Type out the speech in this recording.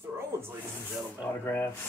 Owens, ladies and gentlemen. Autographs.